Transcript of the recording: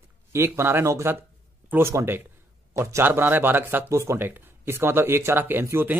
1 बना रहा है 9 के साथ क्लोज कॉन्टैक्ट और 4 बना रहा है 12 के साथ क्लोज कॉन्टैक्ट। इसका मतलब 1 4 आपके एनसी होते हैं।